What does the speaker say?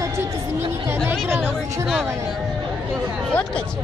Тетя знаменитая, она играла в «Зачарованной». Фоткать?